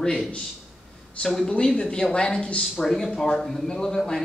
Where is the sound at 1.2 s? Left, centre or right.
Left.